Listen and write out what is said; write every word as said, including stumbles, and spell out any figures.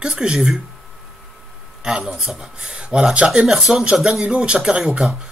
Qu'est-ce que j'ai vu? Ah non, ça va. Voilà, tu as Emerson, tu as Danilo, tu as Carioca.